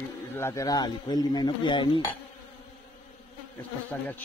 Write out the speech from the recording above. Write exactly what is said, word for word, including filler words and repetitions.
Laterali, quelli meno pieni, e spostati al